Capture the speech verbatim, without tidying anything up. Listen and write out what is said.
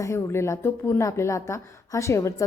आहे उरलेला तो पूर्ण आपल्याला आता हा शेवटचा.